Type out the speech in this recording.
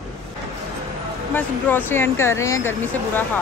बस grocery and कर रहे हैं, गर्मी से बुरा हाल।